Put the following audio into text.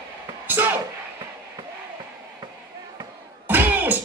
So. 6.